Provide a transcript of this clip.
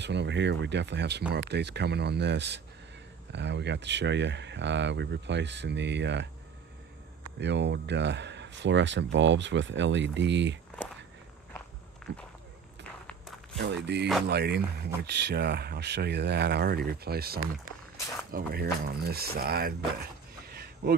This one over here, we definitely have some more updates coming on this. We got to show you. We're replacing the old fluorescent bulbs with LED lighting, which I'll show you that. I already replaced some over here on this side, but we'll